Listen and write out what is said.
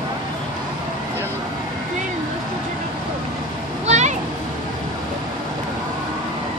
What?